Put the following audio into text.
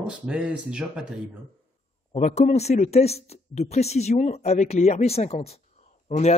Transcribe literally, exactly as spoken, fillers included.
Mais c'est déjà pas terrible, hein. On va commencer le test de précision avec les R B cinquante. On est à